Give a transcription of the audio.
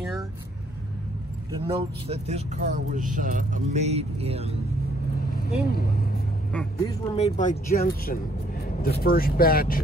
Here denotes that this car was made in England. These were made by Jensen, the first batch.